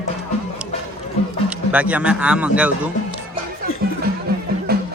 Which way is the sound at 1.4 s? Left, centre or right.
Centre.